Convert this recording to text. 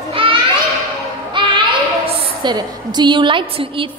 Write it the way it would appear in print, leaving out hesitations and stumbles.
Do you like to eat